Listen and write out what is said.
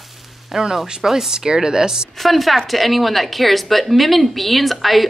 I don't know, she's probably scared of this. Fun fact to anyone that cares, but Mim and Beans, I